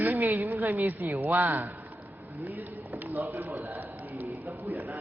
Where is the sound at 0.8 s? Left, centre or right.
Right.